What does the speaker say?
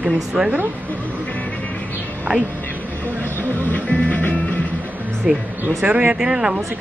Que mi suegro. Ay. Sí, mi suegro ya tiene la música.